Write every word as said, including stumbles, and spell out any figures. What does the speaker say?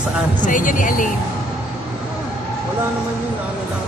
Saan? Sa inyo ni Elaine. Wala naman yun, ano lang.